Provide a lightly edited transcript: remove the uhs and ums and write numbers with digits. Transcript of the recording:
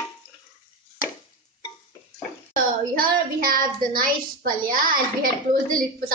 So here we have the nice palya, and we had closed the lid for